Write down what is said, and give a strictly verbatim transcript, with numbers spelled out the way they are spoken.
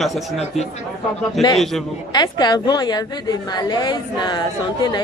Assassinat te. Mais est-ce qu'avant il y avait des malaises na santé na?